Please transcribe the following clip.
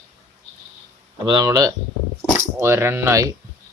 അപ്പോൾ നമ്മൾ ഒരെണ്ണമായി.